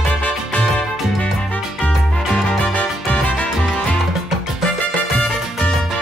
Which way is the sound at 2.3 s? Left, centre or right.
Left.